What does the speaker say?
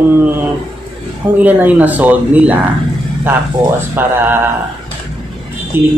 Kung ilan na yung na-solve nila. Tapos, para tinig.